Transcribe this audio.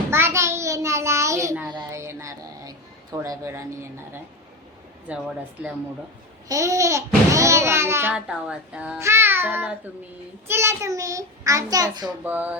बा नाही येणार आहे. येणार आहे, येणार आहे, थोड्या वेळाने येणार आहे, जवळ असल्यामुळं. हे, नाही येणार आहे. आम्ही जात आहोत आता. हा. चला तुम्ही. चला तुम्ही आमच्या आमच्यासोबत.